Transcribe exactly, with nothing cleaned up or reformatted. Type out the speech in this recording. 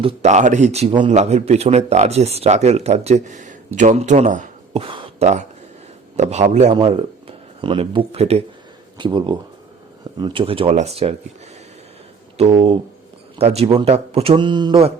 কিন্তু তার এই জীবন লাভের পেছনে তার যে স্ট্রাগল, তার যে যন্ত্রণা, উফ, তা তা ভাবলে আমার মানে বুক ফেটে, কি বলবো, চোখে জল আসছে আর কি। তো তার জীবনটা প্রচণ্ড।